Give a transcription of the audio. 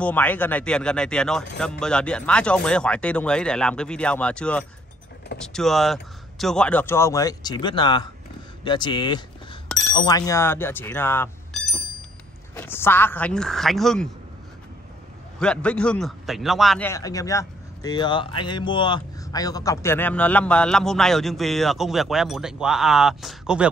Mua máy gần này tiền thôi. Đâm bây giờ điện mãi cho ông ấy hỏi tên ông ấy để làm cái video mà chưa gọi được cho ông ấy. Chỉ biết là địa chỉ ông anh, địa chỉ là xã Khánh Hưng, huyện Vĩnh Hưng, tỉnh Long An nhé anh em nhé. Thì anh ấy mua, anh có cọc tiền em năm hôm nay rồi, nhưng vì công việc của em ổn định quá, công việc.